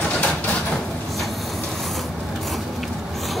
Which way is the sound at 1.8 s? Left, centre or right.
Centre.